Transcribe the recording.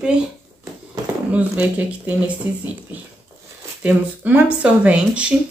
Vamos ver o que é que tem nesse zíper. Temos um absorvente.